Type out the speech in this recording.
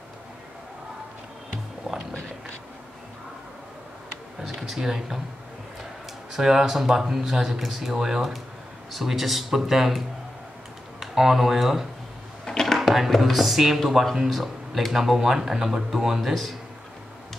1 minute. As you can see right now. So here are some buttons, as you can see over here. So we just put them on over here, and we do the same two buttons like number 1 and number 2 on this.